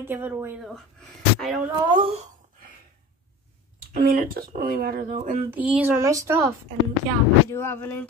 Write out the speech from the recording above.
Give it away though. I don't know. I mean, it doesn't really matter though. And these are my stuff. And yeah, I do have an